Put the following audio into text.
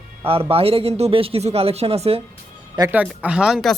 আর বাইরে কিন্তু বেশ কিছু কালেকশন আছে, একটা হাঙ্ক আছে।